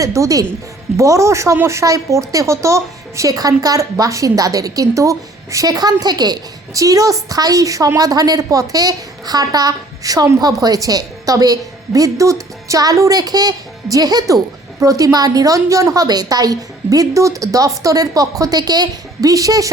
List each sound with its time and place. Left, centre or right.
0.0 s a woman's voice: right
14.8 s speech: right